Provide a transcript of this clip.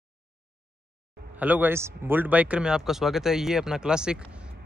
Hello guys, bullet biker में आपका स्वागत है। ये अपना क्लासिक।